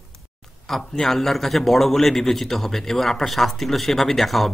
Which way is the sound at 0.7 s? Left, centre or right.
Centre.